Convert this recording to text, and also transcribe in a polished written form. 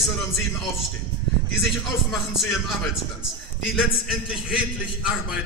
Oder um 7 aufstehen, die sich aufmachen zu ihrem Arbeitsplatz, die letztendlich redlich arbeiten.